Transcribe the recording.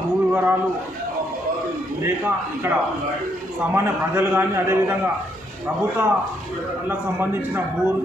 భూ వివరాలు లేక ఇక్కడ సామాన్య ప్రజలు కానీ, అదేవిధంగా ప్రభుత్వాలకు సంబంధించిన భూ.